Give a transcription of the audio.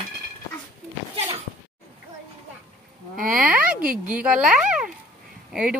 ହେଁ, ଗିଗି କଲା ଏଇଠି।